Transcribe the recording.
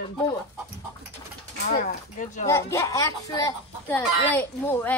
More. All right, good job. Get extra, like more.